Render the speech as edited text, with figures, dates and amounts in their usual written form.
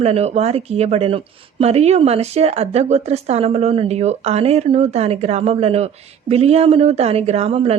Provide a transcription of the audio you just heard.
వారికి ఇయ్యబడెను. మరియు మనష్షే అర్ధగోత్ర స్థానములో నుండి ఆనేరును దాని గ్రామములను, బిలియామును దాని గ్రామములను.